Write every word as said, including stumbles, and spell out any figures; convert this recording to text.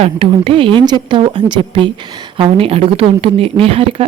అంటూ ఉంటే ఏం చెప్తావు అని చెప్పి అవని అడుగుతూ ఉంటుంది. నిహారిక.